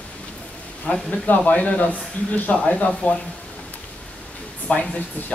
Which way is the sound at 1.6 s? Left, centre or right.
Left.